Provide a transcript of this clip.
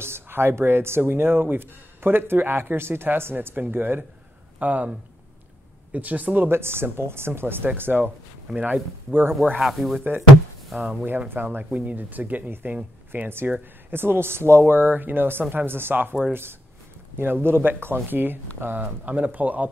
Hybrids. So we know we've put it through accuracy tests and it's been good. It's just a little bit simplistic. So, I mean, we're happy with it. We haven't found like we needed to get anything fancier. It's a little slower. You know, sometimes the software's, you know, a little bit clunky. I'll